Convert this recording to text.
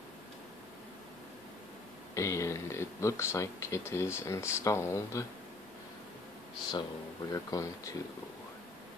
And it looks like it is installed. So we are going to